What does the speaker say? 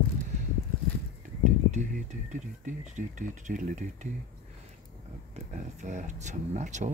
A bit of tomato.